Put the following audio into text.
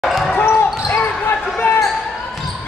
Tall, Eric, watch your back.